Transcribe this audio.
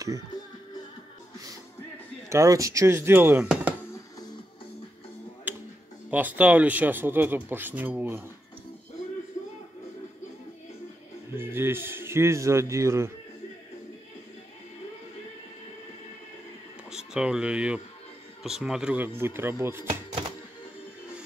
Короче, что сделаем? Поставлю сейчас вот эту поршневую. Здесь есть задиры. Поставлю ее, посмотрю, как будет работать.